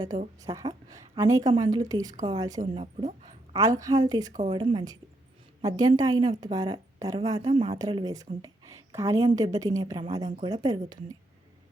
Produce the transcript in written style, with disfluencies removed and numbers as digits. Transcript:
సహా అనేక మందులు తీసుకోవాల్సి ఉన్నప్పుడు ఆల్కహాల్ తీసుకోవడం మంచిది. మద్యం తాగిన తర్వాత మాత్రలు వేసుకుంటే కాలేయం దెబ్బతినే ప్రమాదం కూడా పెరుగుతుంది.